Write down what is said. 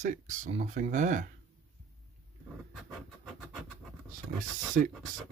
6 or nothing there. So 6.